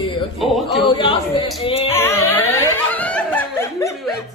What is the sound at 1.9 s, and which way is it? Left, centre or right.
Speech, centre.